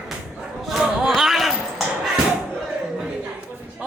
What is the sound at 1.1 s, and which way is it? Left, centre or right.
Basketball bounce, centre.